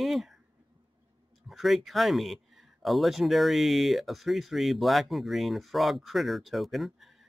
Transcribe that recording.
Create Kaimi, a legendary 3/3 black and green frog critter token.